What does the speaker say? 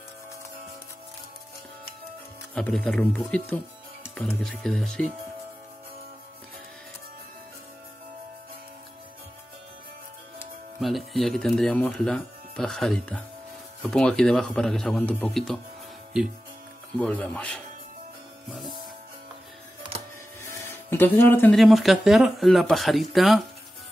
Apretarlo un poquito para que se quede así. Vale, y aquí tendríamos la pajarita. Lo pongo aquí debajo para que se aguante un poquito y volvemos. Vale. Entonces ahora tendríamos que hacer la pajarita.